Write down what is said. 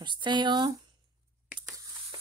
For sale.